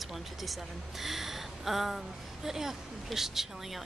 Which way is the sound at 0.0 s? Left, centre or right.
Centre.